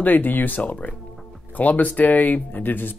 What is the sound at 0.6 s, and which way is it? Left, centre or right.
Speech, left.